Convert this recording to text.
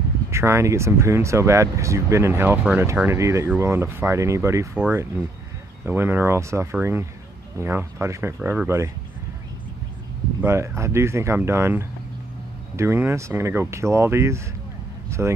Trying to get some poon so bad because you've been in hell for an eternity that you're willing to fight anybody for it, and the women are all suffering, you know, punishment for everybody. But I do think I'm done doing this. I'm gonna go kill all these so they